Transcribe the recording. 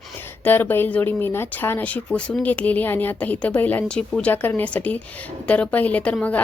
तर बैलजोडी मी ना छान अशी पुसून घेतलेली आणि आता इथं बैलांची पूजा करण्यासाठी तर पहिले तर मग.